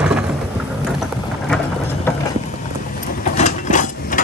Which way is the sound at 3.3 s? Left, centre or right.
Left.